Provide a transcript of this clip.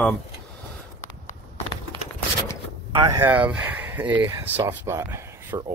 I have a soft spot for